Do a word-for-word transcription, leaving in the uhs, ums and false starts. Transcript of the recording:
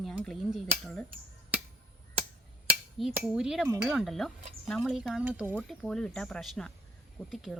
ഞാൻ ക്ലീൻ ചെയ്തിട്ടുള്ളത്. ഈ കൂരിയുടെ മുള്ളുണ്ടല്ലോ, നമ്മൾ ഈ കാണുന്ന തോട്ടി പോലും ഇട്ടാൽ പ്രശ്നമാണ്, കുത്തിക്കീറും.